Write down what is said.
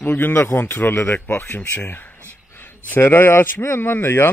Bugün de kontrol edek bakayım şeyi. Serayı açmıyor mu anne?